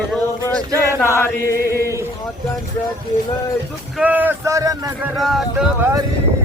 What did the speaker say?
नारी. त्यांच्या केलंय दुःख साऱ्या नगरात भारी.